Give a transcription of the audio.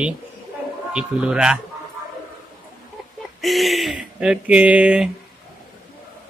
Ibu Lurah. Oke.